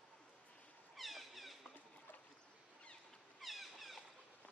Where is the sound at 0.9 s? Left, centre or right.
Centre.